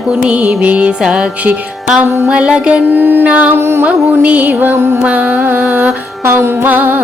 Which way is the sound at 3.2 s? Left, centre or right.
Right.